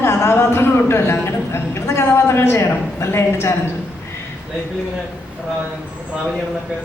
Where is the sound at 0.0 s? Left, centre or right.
Left.